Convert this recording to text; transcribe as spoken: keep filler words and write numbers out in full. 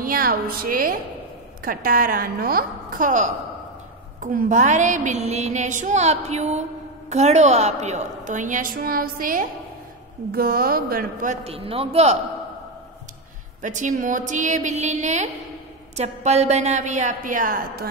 અહીંયા આવશે ખટારાનો ખ. કુંભારે બિલ્લીને શું આપ્યું? ઘડો આપ્યો. તો અહીંયા શું આવશે? ગ, ગણપતિનો ગ. પછી મોચીએ બિલ્લીને ચપ્પલ બનાવી આપ્યા. તો